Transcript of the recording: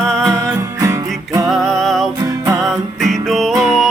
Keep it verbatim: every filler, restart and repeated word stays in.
Ikaw ang tinuod.